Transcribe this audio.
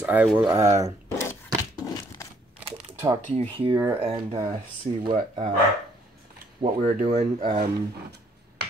I will talk to you here and see what we're doing.